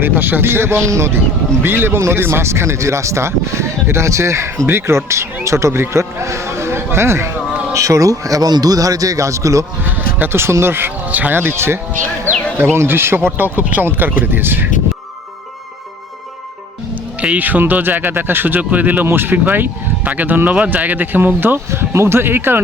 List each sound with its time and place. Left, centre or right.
0.0 s speech: right
7.7 s speech: right
9.8 s speech: right
12.3 s a sound: left
12.7 s speech: right
13.3 s speech: right
17.2 s speech: right